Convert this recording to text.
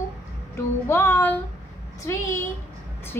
2 ball, 3, 3.